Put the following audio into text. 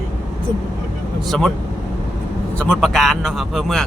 สมุทรปราการเนาะ อำเภอเมือ